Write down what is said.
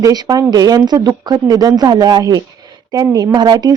देशपांडे यांचं दुःखद निधन झालं आहे. त्यांनी मराठी.